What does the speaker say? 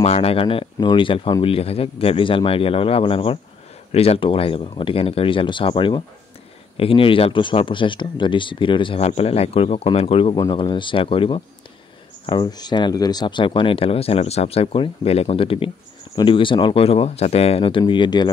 মাৰা নাই কাৰণে ন' ৰিজাল্ট ফাউণ্ড বুলি দেখাইছে। গেট ৰিজাল্ট মাৰি দিয়াৰ লগে লগে আপোনালোকৰ ৰিজাল্টটো ওলাই যাব। গতিকে এনেকৈ ৰিজাল্টটো চাব পাৰিব। এইখিনি ৰিজাল্টটো চোৱাৰ প্ৰচেছটো। যদি ভিডিঅ'টো চাই ভাল পালে লাইক কৰিব, কমেণ্ট কৰিব, বন্ধুসকলৰ মাজত শ্বেয়াৰ কৰি দিব। আৰু চেনেলটো যদি ছাবস্ক্ৰাইব কৰা নাই এতিয়ালৈকে, চেনেলটো ছাবস্ক্ৰাইব কৰি বেল আইকনটো টিপি ন'টিফিকেশ্যন অল কৰি থ'ব, যাতে নতুন ভিডিঅ' দিয়াৰ।